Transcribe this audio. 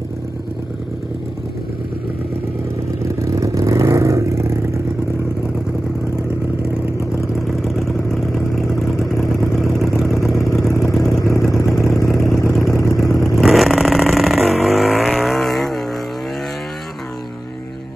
(no speech)